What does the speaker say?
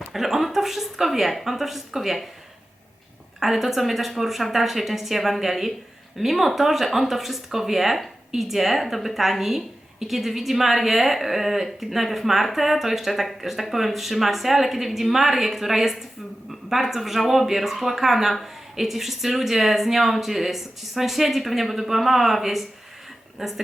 Że on to wszystko wie, on to wszystko wie. Ale to, co mnie też porusza w dalszej części Ewangelii, mimo to, że on to wszystko wie, idzie do Betanii i kiedy widzi Marię, najpierw Martę, to jeszcze tak, że tak powiem, trzyma się, ale kiedy widzi Marię, która jest bardzo w żałobie, rozpłakana i ci wszyscy ludzie z nią, ci sąsiedzi pewnie, bo to była mała wieś, z